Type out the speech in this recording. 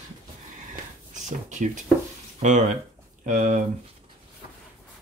So cute. All right.